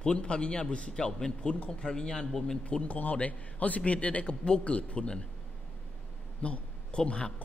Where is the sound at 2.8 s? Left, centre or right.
Left.